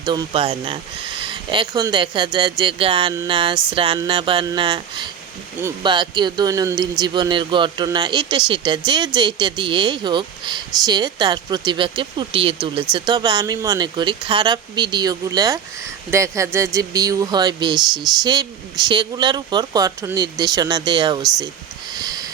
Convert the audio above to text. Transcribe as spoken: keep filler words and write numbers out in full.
মাধ্যম পায় না। এখন দেখা যায় যে গান, নাচ, রান্না বান্না বা কেউ দৈনন্দিন জীবনের ঘটনা, এটা সেটা যে যেটা দিয়েই হোক সে তার প্রতিভাকে ফুটিয়ে তুলেছে। তবে আমি মনে করি খারাপ ভিডিওগুলা দেখা যায় যে ভিউ হয় বেশি, সে সেগুলার উপর কঠোর নির্দেশনা দেওয়া উচিত।